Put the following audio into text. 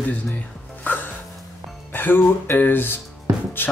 Disney. Who is